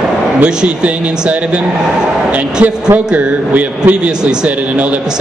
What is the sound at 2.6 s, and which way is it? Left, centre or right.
Speech, right.